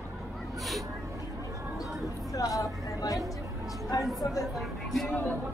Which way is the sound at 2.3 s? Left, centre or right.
Left.